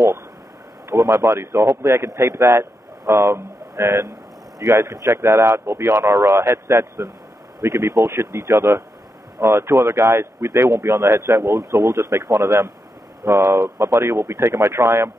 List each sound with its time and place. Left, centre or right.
0.8 s speech: right